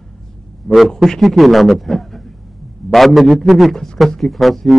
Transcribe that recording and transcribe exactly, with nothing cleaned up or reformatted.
मगर खुश्की की अलामत है। बाद में जितनी भी खसखस की खांसी।